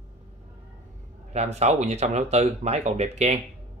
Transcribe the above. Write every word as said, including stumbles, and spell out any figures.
RAM sáu bộ nhớ một trăm sáu mươi tư, máy còn đẹp keng.